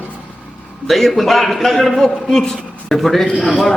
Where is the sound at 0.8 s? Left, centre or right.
Centre.